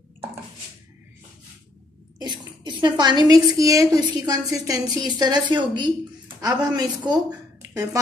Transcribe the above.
इसमें पानी मिक्स किए तो इसकी कंसिस्टेंसी इस तरह से होगी। अब हम इसको।